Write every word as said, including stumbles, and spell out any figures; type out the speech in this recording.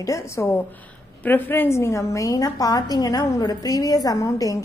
So preference நீங்கள் மெயினாக பார்த்தீங்கன்னா உங்களோட ப்ரீவியஸ் அமௌண்ட் எங்கே.